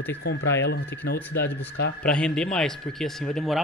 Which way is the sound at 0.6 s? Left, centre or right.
Left.